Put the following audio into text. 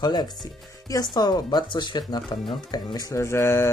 Kolekcji. Jest to bardzo świetna pamiątka i myślę, że